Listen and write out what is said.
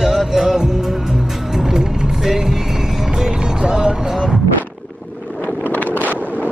जाता हूँ, तुमसे ही मिल जाता।